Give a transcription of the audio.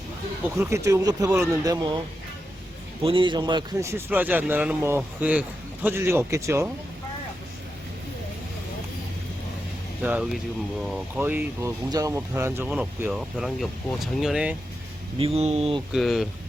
뭐 그렇게 또 용접해 버렸는데 뭐 본인이 정말 큰 실수를 하지 않나라는 뭐 그게 터질 리가 없겠죠. 자, 여기 지금 뭐 거의 뭐 공장은 뭐 변한 적은 없고요. 변한 게 없고 작년에 미국 그